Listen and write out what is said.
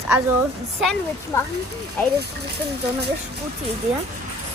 Also ein Sandwich machen. Ey, das ist bestimmt so eine richtig gute Idee.